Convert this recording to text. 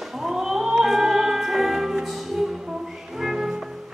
Potem ci pożal.